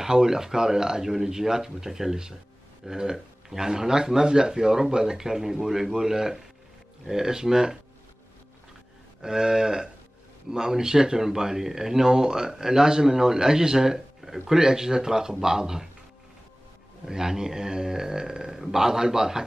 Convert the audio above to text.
تحول الأفكار إلى أيديولوجيات متكلسة. يعني هناك مبدأ في أوروبا ذكرني، يقول اسمه ما نسيته من بالي، إنه لازم إنه الأجهزة، كل الأجهزة تراقب بعضها، يعني بعضها البعض.